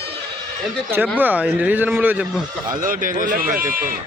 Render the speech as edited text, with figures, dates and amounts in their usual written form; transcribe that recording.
చెప్పు, రీజనబుల్గా చెప్పు. అదొకటి ఏం చేస్తున్నా చెప్పు.